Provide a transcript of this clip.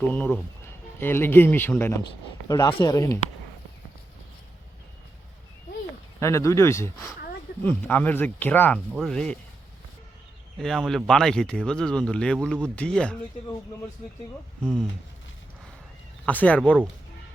অন্যরকম। এ লেগেই মিশনটাই নামছে। ওটা আছে আর এখানে। না না, দুইটা হয়েছে। আমের যে ঘ্রাণ, ওরে রে। এই আম হইলে বানাই খেতে হবে, বুঝছিস বন্ধু, লেবু লেবু দিয়া। আছে আর বড়।